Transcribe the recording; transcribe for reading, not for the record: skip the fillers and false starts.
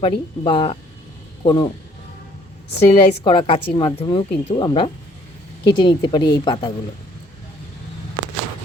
পারি বা কোনো স্টেরিলাইজ করা কাঁচির মাধ্যমেও কিন্তু আমরা কেটে নিতে পারি এই পাতাগুলো।